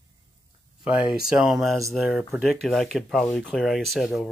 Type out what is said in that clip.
If I sell them as they're predicted, I could probably clear, like I said, over